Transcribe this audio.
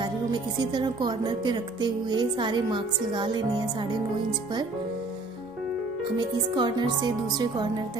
हमें इसी तरह कॉर्नर पे रखते हुए सारे मार्क्स लगा लेने हैं 9.5 इंच पर। हमें इस कॉर्नर से दूसरे कॉर्नर तक।